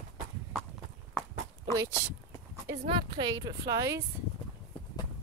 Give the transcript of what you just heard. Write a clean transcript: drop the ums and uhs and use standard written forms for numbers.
which is not plagued with flies.